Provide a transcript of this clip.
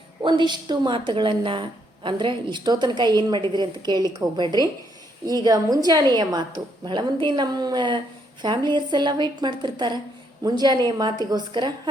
ಒಂದಿಷ್ಟು ಮಾತುಗಳನ್ನು, ಅಂದರೆ ಇಷ್ಟೋ ತನಕ ಏನು ಮಾಡಿದ್ರಿ ಅಂತ ಕೇಳಲಿಕ್ಕೆ ಹೋಗಬೇಡ್ರಿ. ಈಗ ಮುಂಜಾನೆಯ ಮಾತು, ಬಹಳ ಮಂದಿ ನಮ್ಮ ಫ್ಯಾಮ್ಲಿಯರ್ಸ್ ಎಲ್ಲ ವೇಟ್ ಮಾಡ್ತಿರ್ತಾರೆ ಮುಂಜಾನೆಯ ಮಾತಿಗೋಸ್ಕರ.